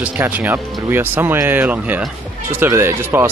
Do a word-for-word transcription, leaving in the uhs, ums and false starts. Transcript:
Just catching up, but we are somewhere along here, just over there, just past.